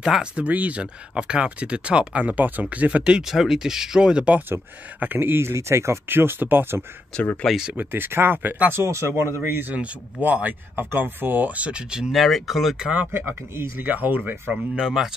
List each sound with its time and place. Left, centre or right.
0.0 s speech: centre
0.5 s speech: right
3.3 s speech: centre
5.0 s speech: right
8.7 s a man's voice: right
9.5 s speech: right; by 12.1 s centre
12.1 s speech: centre
12.8 s speech: centre
13.6 s speech: right
14.5 s speech: centre